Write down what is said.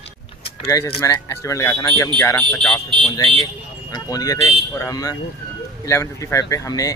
तो गाइस जैसे मैंने एस्टिमेट लगाया था ना कि हम 11:50 पे पहुंच जाएंगे, हम पहुंच गए थे और हम 11:55 पे हमने।